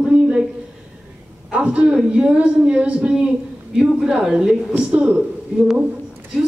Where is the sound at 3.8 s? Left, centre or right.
Centre.